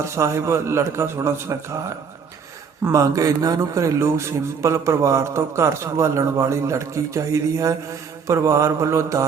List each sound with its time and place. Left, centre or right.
0.0 s a man's voice: right
2.9 s a man's voice: right